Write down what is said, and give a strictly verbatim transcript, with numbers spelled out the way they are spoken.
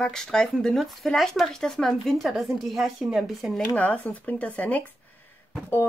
Wachsstreifen benutzt. Vielleicht mache ich das mal im Winter, da sind die Härchen ja ein bisschen länger, sonst bringt das ja nichts.